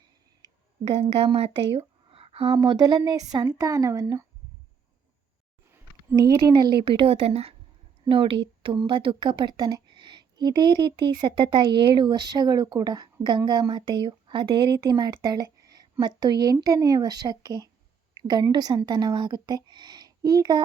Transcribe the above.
ಗಂಗಾಮಾತೆಯು ಆ ಮೊದಲನೇ ಸಂತಾನವನ್ನು ನೀರಿನಲ್ಲಿ ಬಿಡೋದನ್ನು ನೋಡಿ ತುಂಬ ದುಃಖ ಪಡ್ತಾನೆ. ಇದೇ ರೀತಿ ಸತತ 7 ವರ್ಷಗಳು ಕೂಡ ಗಂಗಾಮಾತೆಯು ಅದೇ ರೀತಿ ಮಾಡ್ತಾಳೆ ಮತ್ತು 8ನೇ ವರ್ಷಕ್ಕೆ ಗಂಡು ಸಂತಾನವಾಗುತ್ತೆ. ಈಗ.